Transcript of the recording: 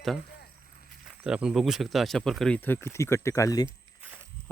तर आपण बघू शकता अशा प्रकारे इथं किती कट्टे काढले.